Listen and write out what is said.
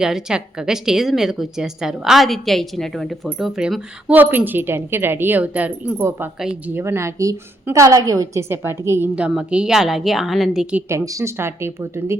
గారు చక్కగా స్టేజ్ మీదకి వచ్చేస్తారు. ఆదిత్య ఇచ్చినటువంటి photo frame open చేయడానికి రెడీ అవుతారు. ఇంకో పక్క ఈ జీవనాకి ఇంకా అలాగే వచ్చేసేపాటికి ఇందమ్మకి అలాగే ఆనందికి టెన్షన్ స్టార్ట్ అయిపోతుంది.